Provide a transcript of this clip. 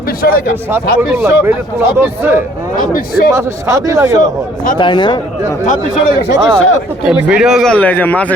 তাই না? ভিডিও করলে যে মাছের।